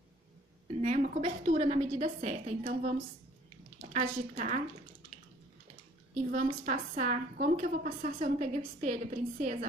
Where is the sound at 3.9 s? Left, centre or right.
Right.